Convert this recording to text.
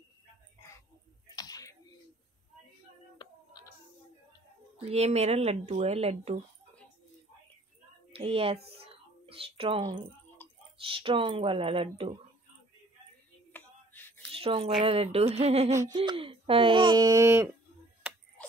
ये मेरा लड्डू है, लड्डू। Yes, strong strong वाला लड्डू, स्ट्रॉन्ग वाला लड्डू।